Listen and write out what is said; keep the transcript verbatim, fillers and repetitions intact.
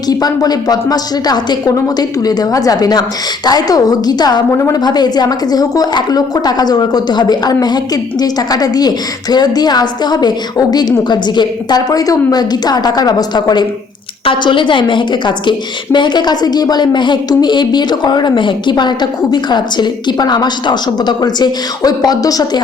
কিপান বলে বদমাশ ছেলেটা হাতে কোনো মতেই তুলে দেওয়া যাবে না। তাই তো গীতা মনে মনে ভাবে যে আমাকে যে হোক এক লক্ষ টাকা জোগাড় করতে হবে, আর মেহেককে যে টাকাটা দিয়ে ফেরত দিয়ে আসতে হবে অগ্নি মুখার্জিকে। তারপরেই তো গীতা টাকার ব্যবস্থা করে আর চলে যায় মেহেকের কাছকে। মেহেকের কাছে গিয়ে বলে, মেহেক তুমি এই বিয়েটা করো না মেহেক, কিপান একটা খুবই খারাপ ছেলে, কিপান আমার সাথে অসভ্যতা করেছে, ওই পদ্মর সাথে।